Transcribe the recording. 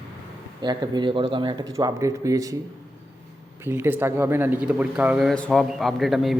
এই একটা ভিডিও করো। তো আমি একটা কিছু আপডেট পেয়েছি, ফিল্ড টেস্ট আগে হবে না লিখিত পরীক্ষা আগে হবে, সব আপডেট আমি এই।